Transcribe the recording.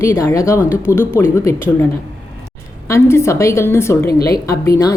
இது அழகாக வந்து புதுப்பொலிவு பெற்றுள்ளன. 5 சபைகள்னு சொல்கிறீங்களே, அப்படின்னா